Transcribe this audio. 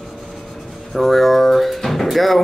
Here we are. Here we go.